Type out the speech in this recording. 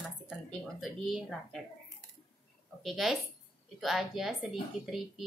Masih penting untuk diraket. Oke guys, itu aja sedikit review.